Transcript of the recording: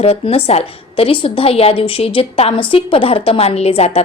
धरत नसाल तरी सुद्धा या दिवशी जे तामसिक पदार्थ मानले जातात.